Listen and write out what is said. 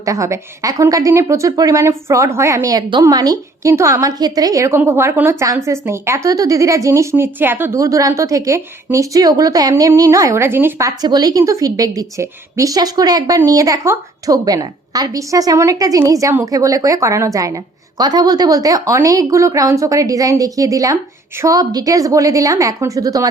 হবে। এখনকার দিনে প্রচুর পরিমাণে ফ্রড হয়, আমি একদম মানি, কিন্তু আমার ক্ষেত্রে এরকম হওয়ার কোনো চান্সেস নেই। এত এত দিদিরা জিনিস নিচ্ছে এত দূর দূরান্ত থেকে, নিশ্চয়ই ওগুলো তো এমনি এমনি নয়, ওরা জিনিস পাচ্ছে বলেই কিন্তু ফিডব্যাক দিচ্ছে। বিশ্বাস করে একবার নিয়ে দেখো, ঠকবে না। আর বিশ্বাস এমন একটা জিনিস যা মুখে বলে কয়ে করানো যায় না। কথা বলতে বলতে অনেকগুলো ক্রাউন চোকারের ডিজাইন দেখিয়ে দিলাম, সব ডিটেলস বলে দিলাম। এখন শুধু তোমাদের।